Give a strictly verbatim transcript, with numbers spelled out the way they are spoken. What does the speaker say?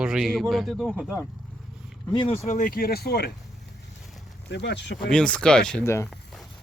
Може і Обороти довго, так. Да. Мінус великі ресори. Ти бачиш, що Він скаче, да.